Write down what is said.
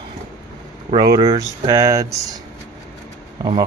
Rotors, pads. I don't know.